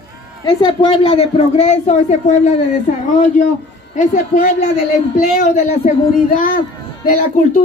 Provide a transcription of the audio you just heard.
Ese Puebla de progreso, ese Puebla de desarrollo, ese Puebla del empleo, de la seguridad, de la cultura.